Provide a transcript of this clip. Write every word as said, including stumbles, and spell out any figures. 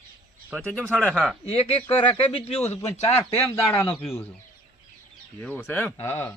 તો ચેમ સડે? હા. એક એક રકે બી પીવું છું, પણ ચાર ટેમ દાડાનો પીવું છું. એવું છે એમ? હા.